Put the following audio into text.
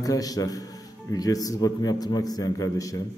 Arkadaşlar, ücretsiz bakım yaptırmak isteyen kardeşlerim.